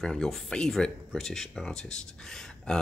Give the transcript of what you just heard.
Brown, your favourite British artist.